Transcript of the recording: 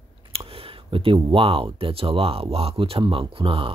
그랬더니 wow, that's a lot. 와, 그거 참 많구나.